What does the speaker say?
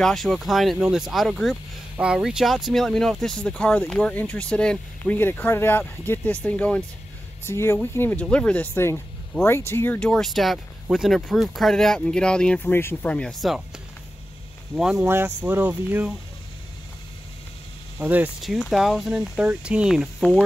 Joshua Klein at Milnes Auto Group. Reach out to me. Let me know if this is the car that you're interested in. We can get a credit app, get this thing going to you. We can even deliver this thing right to your doorstep with an approved credit app and get all the information from you. So, one last little view of this 2013 Ford.